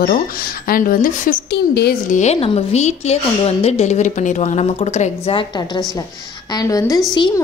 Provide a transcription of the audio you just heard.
வரும். அண்ட் வந்து 15 டேஸ்லேயே நம்ம வீட்டிலே கொண்டு வந்து டெலிவரி பண்ணிடுவாங்க, நம்ம கொடுக்குற எக்ஸாக்ட் அட்ரஸில். அண்ட் வந்து.